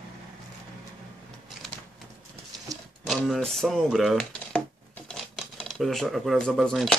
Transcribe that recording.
Mamy samą grę, chociaż akurat za bardzo nie.